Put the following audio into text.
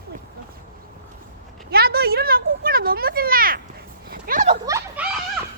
야, 너 이러다 거꾸로 넘어질라. 내가 너 도와줄게.